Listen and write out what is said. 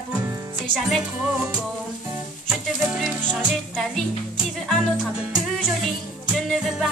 C'est jamais trop beau. Je te veux plus changer ta vie, qui veut un autre un peu plus joli. Je ne veux pas.